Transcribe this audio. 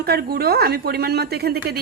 লঙ্কার গুঁড়ো আমি পরিমাণ মতো এখান থেকে।